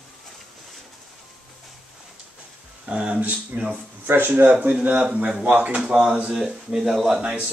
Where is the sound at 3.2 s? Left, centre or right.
Right.